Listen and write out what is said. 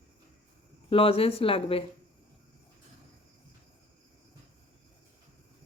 Lozenges লাগবে।